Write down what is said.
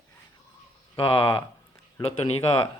ก็ รถตัวนี้ก็